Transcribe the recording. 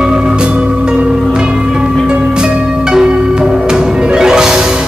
(no speech)